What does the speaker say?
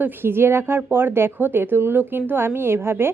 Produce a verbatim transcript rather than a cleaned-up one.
তো ভিজিয়ে রাখার পর দেখো তেঁতুলগুলো কিন্তু আমি এভাবে।